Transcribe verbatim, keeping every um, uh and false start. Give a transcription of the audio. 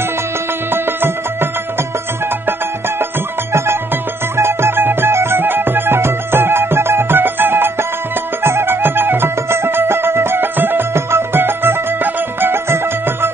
(no speech)